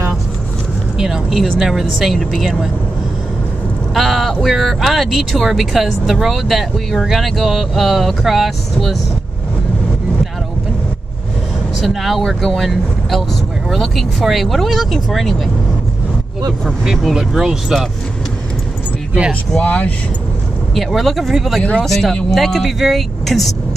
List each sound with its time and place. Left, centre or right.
0.9 s speech: centre
3.9 s speech: centre
11.8 s speech: centre
16.9 s speech: centre
19.6 s speech: left
20.7 s speech: centre